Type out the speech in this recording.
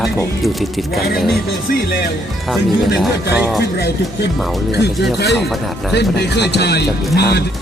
ผมอยู่ติดๆกันเลย ถ้ามีเวลาก็ เหมาเรือไปเที่ยวเขาขนาดน้ำก็ได้ครับผมจะมีถ้ำ